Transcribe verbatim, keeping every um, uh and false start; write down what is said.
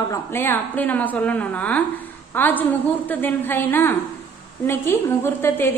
இல்லையா? அப்படி நம்ம சொல்லணும்னா ஆஜ் முகூர்த்த தின் ஹைனா, இன்னைக்கு முகூர்த்த தேதி.